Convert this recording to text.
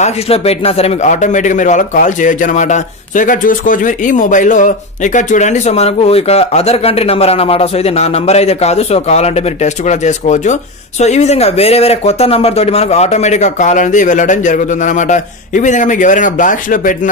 List లో పెట్టినా సరే మీకు ఆటోమేటిక్ గా మీరు వాళ్ళకి కాల్ చేయొచ్చు అనమాట. సో ఇక్కడ చూసుకోవచ్చు మీరు ఈ మొబైల్లో ఇక్కడ చూడండి. సో మనకు ఇక్కడ other country number అన్నమాట. సో ఇది నా నంబర్ అయితే కాదు. సో కావాలంటే మీరు టెస్ట్ కూడా చేసుకోవచ్చు. సో ఈ విధంగా వేరే వేరే కొత్త నంబర్ తోటి మనకు ఆటోమేటిక్ గా కాల్ అనేది వెళ్ళడం జరుగుతుంది అనమాట. ఈ విధంగా మీకు ఎవరైనా బ్లాక్ లిస్ట్ లో పెట్టినా